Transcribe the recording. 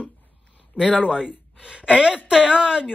Míralo ahí. Este año.